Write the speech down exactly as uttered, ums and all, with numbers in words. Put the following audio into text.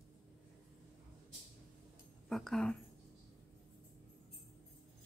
Пока.